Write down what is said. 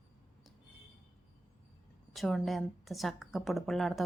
చూడండి ఎంత చక్కగా పొడి పొడిలాడుతూ.